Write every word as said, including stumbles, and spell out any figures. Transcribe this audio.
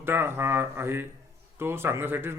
मुद्दा हा आहे तो सांगण्यासाठीच.